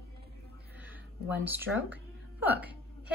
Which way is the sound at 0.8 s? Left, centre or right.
Centre.